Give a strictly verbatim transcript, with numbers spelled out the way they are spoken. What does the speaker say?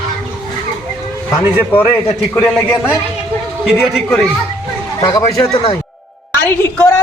পানি যে পরে এটা ঠিক করিয়া লাগিয়া না, কি দিয়ে ঠিক করি? টাকা পয়সা তো নাই। গাড়ি ঠিক করা।